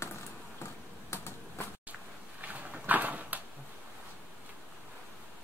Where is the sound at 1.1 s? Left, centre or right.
Left.